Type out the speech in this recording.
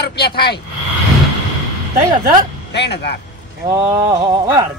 રૂપિયા થાય. 3000? 3000. ઓહો.